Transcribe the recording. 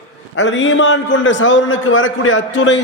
அல்லது ஈமான் கொண்ட சகோதரனுக்கு வரக்கூடிய அத்துணை.